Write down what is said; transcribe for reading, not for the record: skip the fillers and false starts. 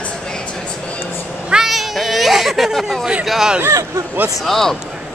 Hi! Hey! Oh my God! What's up?